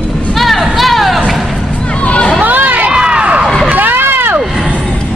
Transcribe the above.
Go, go! Come on! Go!